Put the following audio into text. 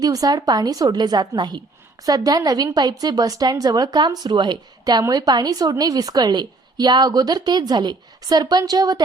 दिवसाआड पाणी सोडले जात नाही. सध्या नवीन पाईपचे बस स्टँड जवळ काम सुरू आहे, त्यामुळे पाणी सोडणे विस्कळले. या अगोदर तेच झाले. सरपंच व.